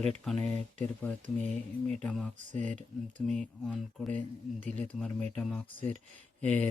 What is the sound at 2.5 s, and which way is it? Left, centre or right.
Speech, right.